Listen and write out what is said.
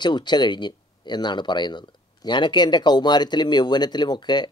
ഉച്ച കഴിഞ്ഞ് എന്നാണ് പറയുന്നത്. ഞാനൊക്കെ എൻ്റെ കൗമാരത്തിലും യൗവനത്തിലുമൊക്കെ.